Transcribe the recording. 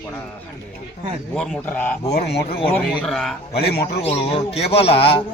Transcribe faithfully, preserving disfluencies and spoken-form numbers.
Bore motor. Bore ಮೋಟ್ರ್ಗಳು, bore motor. ಹೊಳಿ ಮೋಟ್ರ್ಗಳು, ಕೇಬಲ.